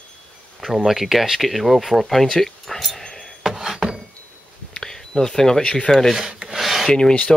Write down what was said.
Try and make a gasket as well before I paint it. Another thing, I've actually found a genuine